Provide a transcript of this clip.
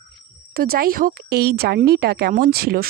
তো যাই হোক, এই জার্নিটা কেমন ছিল।